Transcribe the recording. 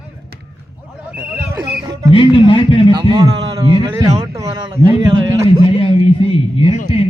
மீண்டும் வாய்ப்பினை பெற்று வெளியில அவுட் போனோம். 3 பந்துகளை சரியாக வீசி இரட்டை.